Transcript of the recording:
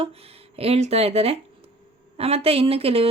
ಹೇಳ್ತಾ ಇದ್ದಾರೆ. ಮತ್ತು ಇನ್ನು ಕೆಲವರು.